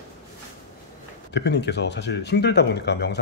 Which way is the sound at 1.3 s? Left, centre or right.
Left.